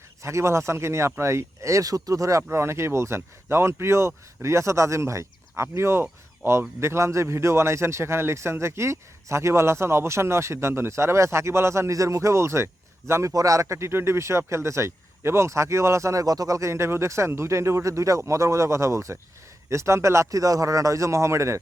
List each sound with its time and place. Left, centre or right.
0.2 s a man's voice: right